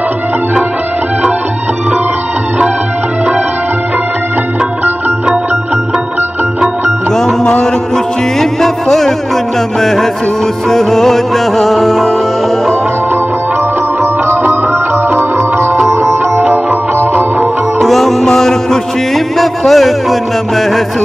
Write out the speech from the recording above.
गम और खुशी में फर्क न महसूस हो जहाँ, गम और खुशी में फर्क न महसूस।